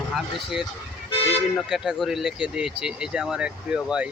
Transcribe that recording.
হাদিসের বিভিন্ন ক্যাটাগরি লিখে দিয়েছি। এই যে আমার এক প্রিয় ভাই।